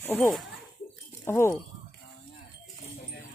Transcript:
โอ้โห โอ้โห